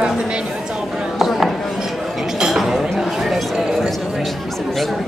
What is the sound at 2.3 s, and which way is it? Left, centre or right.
Clink, centre.